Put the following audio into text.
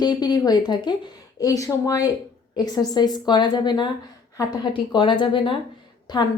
টাইপেরই হয়ে থাকে। এই সময় এক্সারসাইজ করা যাবে না, হাঁটাহাঁটি করা যাবে না, ঠান্ডা।